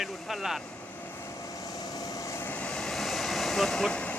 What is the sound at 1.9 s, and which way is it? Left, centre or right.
Vehicle, left.